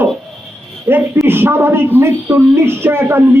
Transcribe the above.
একটি স্বাভাবিক মৃত্যুর নিশ্চয়তা।